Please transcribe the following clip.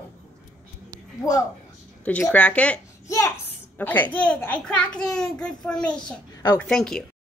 Whoa. Did you crack it? Yes. Okay. I did. I cracked it in a good formation. Oh, thank you.